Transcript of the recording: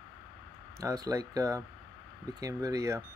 I was like, became very